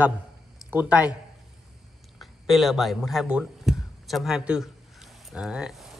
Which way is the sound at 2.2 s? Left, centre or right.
Centre.